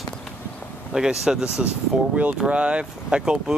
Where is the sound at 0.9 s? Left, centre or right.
Centre.